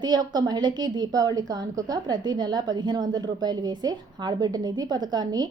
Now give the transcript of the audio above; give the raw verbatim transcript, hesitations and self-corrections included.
ప్రతి ఒక్క మహిళకి దీపావళి కానుకగా ప్రతి నెల పదిహేను వందల రూపాయలు వేసే ఆడబిడ్డ నిధి పథకాన్ని.